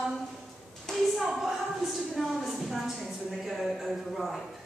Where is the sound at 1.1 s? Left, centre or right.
Centre.